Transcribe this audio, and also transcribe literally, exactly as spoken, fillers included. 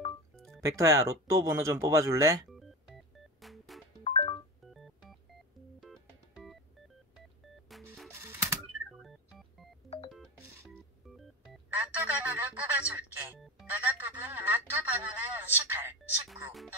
벡터야, 로또 번호 좀 뽑아줄래? 로또 번호를 뽑아줄게. 내가 뽑은 로또 번호는 십팔, 십구.